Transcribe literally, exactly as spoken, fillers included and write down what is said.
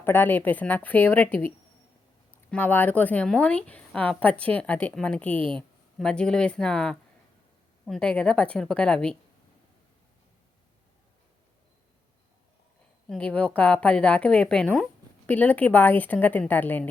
అప్పడాలు వేపేసాను. నాకు ఫేవరెట్ ఇవి. మా వారి కోసం ఏమో అని పచ్చి అదే మనకి మజ్జిగలో వేసిన ఉంటాయి కదా పచ్చిమిరపకాయలు అవి. ఇంక ఇవి ఒక పది దాకా వేపాను. పిల్లలకి బాగా ఇష్టంగా తింటారులేండి.